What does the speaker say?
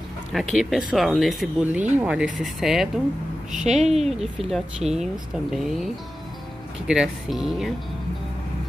Aqui, pessoal, nesse bolinho, olha esse sedum cheio de filhotinhos também. Que gracinha.